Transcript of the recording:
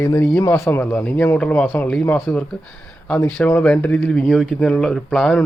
ചെയ്യുന്നതിന് ഈ മാസം നല്ലതാണ്. ഇനി അങ്ങോട്ടുള്ള മാസങ്ങളിൽ ഈ മാസം ഇവർക്ക് ആ നിക്ഷേപങ്ങൾ വേണ്ട രീതിയിൽ വിനിയോഗിക്കുന്നതിനുള്ള ഒരു പ്ലാൻ.